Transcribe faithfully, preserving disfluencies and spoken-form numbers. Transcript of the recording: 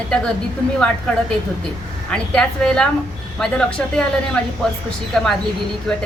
त्या गर्दीतून मी वाट काढत येत होते आणि त्याच वेळेला माझ्या लक्षातही आलं नाही माझी पर्स कशी काय मारली गेली किंवा.